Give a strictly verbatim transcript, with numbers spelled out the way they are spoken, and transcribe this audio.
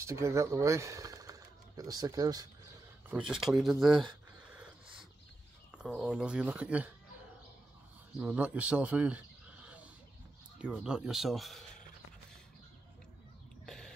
Just to get it out of the way, get the sick out. I was just cleaning there. Oh, I love you, look at you. You are not yourself, are you? You are not yourself.